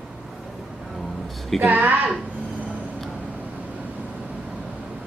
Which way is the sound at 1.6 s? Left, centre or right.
Right.